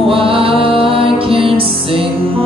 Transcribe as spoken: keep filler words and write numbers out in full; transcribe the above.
I can't sing.